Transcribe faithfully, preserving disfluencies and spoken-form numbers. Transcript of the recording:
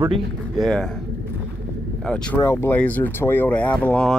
Yeah. Got a Trailblazer, Toyota Avalon.